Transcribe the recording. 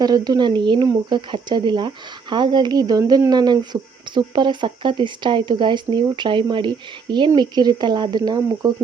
ಥರದ್ದು ನಾನು ಏನು ಮುಖಕ್ಕೆ ಹಚ್ಚೋದಿಲ್ಲ. ಹಾಗಾಗಿ ಇದೊಂದನ್ನು ನಂಗೆ ಸೂಪರಾಗಿ ಸಖತ್ ಇಷ್ಟ ಆಯಿತು ಗಾಯ್ಸ್. ನೀವು ಟ್ರೈ ಮಾಡಿ. ಏನು ಮಿಕ್ಕಿರುತ್ತಲ್ಲ ಅದನ್ನು ಮುಖಕ್ಕೆ.